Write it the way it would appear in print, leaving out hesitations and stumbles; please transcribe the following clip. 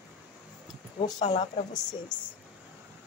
Vou falar para vocês.